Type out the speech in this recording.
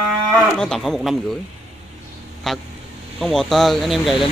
Nó tầm khoảng 1 năm rưỡi. Thật, con bò tơ anh em gầy lên.